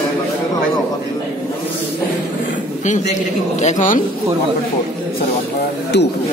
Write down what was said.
এখন 2।